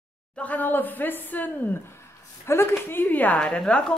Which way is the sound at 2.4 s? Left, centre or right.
Left.